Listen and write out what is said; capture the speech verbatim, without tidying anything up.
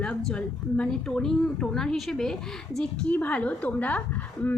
গোলাপ জল মানে টোনিং টোনার হিসেবে যে কী ভালো তোমরা।